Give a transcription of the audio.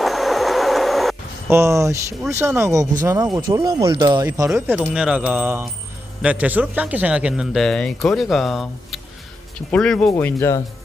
와, 씨, 울산하고 부산하고 졸라 멀다. 이 바로 옆에 동네라가 내가 대수롭지 않게 생각했는데 이 거리가 좀 볼일 보고 인자.